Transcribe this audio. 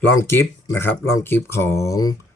ร่องกิฟนะครับร่องกิฟของ